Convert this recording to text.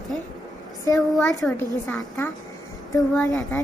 थे। से हुआ छोटी के साथ था। तो हुआ क्या था?